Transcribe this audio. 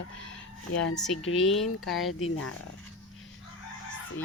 Yan, si Green Cardinal.